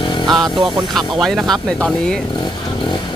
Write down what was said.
ตัวคนขับเอาไว้นะครับในตอนนี้